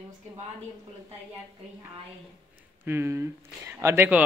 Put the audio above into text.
उसके बाद ही हमको लगता है यार कहीं आए हैं। और देखो।